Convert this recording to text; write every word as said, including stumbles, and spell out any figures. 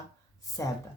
себе.